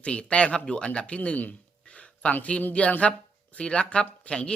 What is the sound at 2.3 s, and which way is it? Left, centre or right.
Speech, left.